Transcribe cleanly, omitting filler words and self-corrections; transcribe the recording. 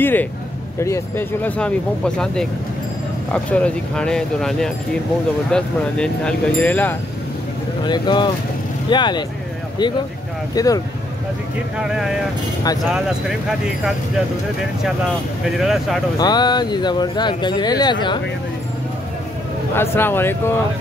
खीर है जेह्ड़ी स्पेशल असां भी बहुत पसंद है, अक्सर असी खाने दौराने खीर बहुत ज़बरदस्त बनाने नाल गजरेला। अस्सलाम क्या हाल है, ठीक हो? किधर? असी खीर खाने आए हैं। अच्छा। नाल आइसक्रीम खाधी, कल दूसरे दिन इंशाअल्लाह गजरेला स्टार्ट हो। हाँ जी, ज़बरदस्त गजरेले। अस्सलाम वालेकुम।